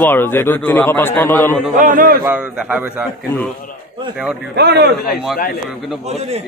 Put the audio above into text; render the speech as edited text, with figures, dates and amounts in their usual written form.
আৰু যিহেতু 355জন। বন্ধু বান্ধৱী এবাৰ দেখাই পাইছা, কিন্তু তেওঁৰ ডিউটি মই কৰিম, কিন্তু বহুত।